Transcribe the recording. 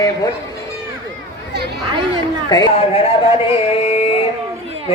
கணபதே.